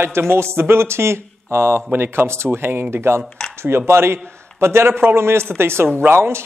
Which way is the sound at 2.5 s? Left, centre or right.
Right.